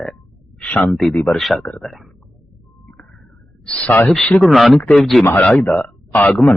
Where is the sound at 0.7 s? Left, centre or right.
Left.